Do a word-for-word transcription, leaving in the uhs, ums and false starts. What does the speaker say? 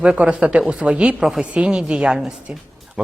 Використати у своїй професійній діяльності.